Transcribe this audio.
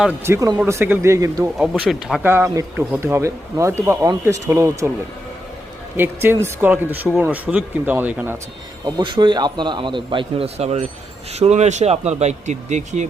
আর যে কোনো মোটরসাইকেল দিয়ে কিন্তু অবশ্যই ঢাকা মেট্রো হতে হবে, নয়তো বা অন টেস্ট হলেও চলবে। এক্সচেঞ্জ করা কিন্তু সুবর্ণ সুযোগ কিন্তু আমাদের এখানে আছে। অবশ্যই আপনারা আমাদের বাইক নিউজ সার্ভারের শোরুমে এসে আপনার বাইকটি দেখিয়ে।